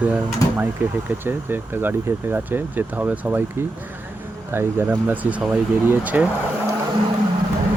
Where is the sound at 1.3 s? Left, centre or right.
Right.